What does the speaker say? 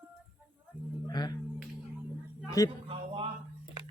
ฮะ ทิศ